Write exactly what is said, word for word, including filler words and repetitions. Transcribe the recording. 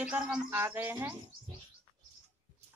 लेकर हम आ गए हैं।